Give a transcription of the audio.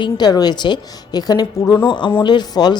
রয়েছে, এখানে পুরনো আমলের ফল।